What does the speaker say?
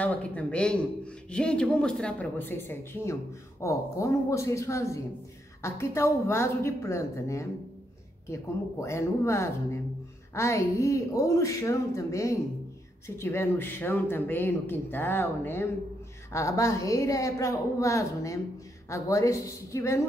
Aqui também. Gente, eu vou mostrar pra vocês certinho, ó, como vocês faziam. Aqui tá o vaso de planta, né? Que é como é no vaso, né? Aí, ou no chão também, se tiver no chão também, no quintal, né? A barreira é para o vaso, né? Agora, se tiver no